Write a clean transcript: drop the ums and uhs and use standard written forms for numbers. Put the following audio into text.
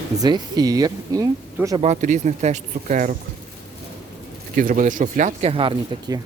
Зефір. І дуже багато різних теж цукерок. Такі зробили шуфлядки гарні такі.